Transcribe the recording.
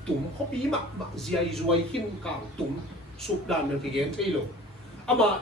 Tum khuapi mahmah ziaizuai khin kangtum sup dan bel kigen thei lo. Ama.